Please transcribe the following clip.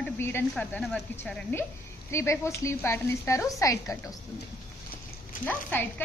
Bead and కర్దానా work ఇచ్చారండి. 3/4 slew pattern ఇస్తారు. Side cut వస్తుంది ఇలా సైడ్ కట్.